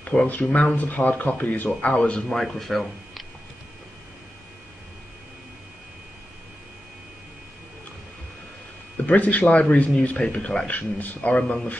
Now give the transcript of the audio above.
Poring through mounds of hard copies or hours of microfilm. The British Library's newspaper collections are among the